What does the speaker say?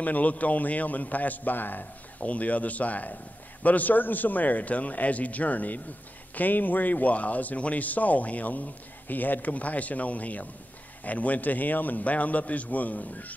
And looked on him and passed by on the other side. But a certain Samaritan, as he journeyed, came where he was, and when he saw him, he had compassion on him, and went to him and bound up his wounds.